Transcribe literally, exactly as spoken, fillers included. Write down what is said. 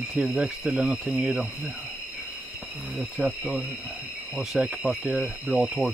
Tillväxt eller någonting i dem. Det är ett sätt att vara säker på att det är bra tork.